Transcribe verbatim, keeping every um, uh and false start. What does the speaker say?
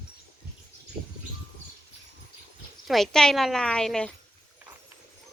สวยใจละลายเลย